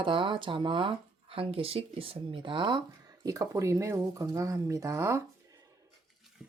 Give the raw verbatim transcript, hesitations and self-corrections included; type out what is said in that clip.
자마 한 개씩 있습니다. 이 카풀이 매우 건강합니다.